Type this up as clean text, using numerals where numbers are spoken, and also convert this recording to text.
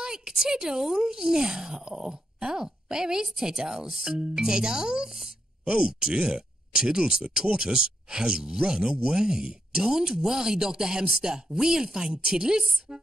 Like Tiddles? No. Oh, where is Tiddles? Tiddles? Oh dear, Tiddles the tortoise has run away. Don't worry, Dr. Hamster. We'll find Tiddles.